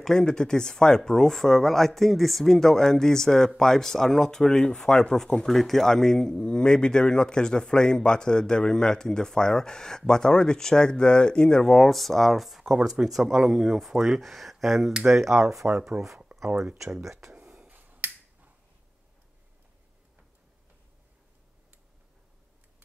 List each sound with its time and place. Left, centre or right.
0.1 s speech: centre
17.3 s finger snapping: right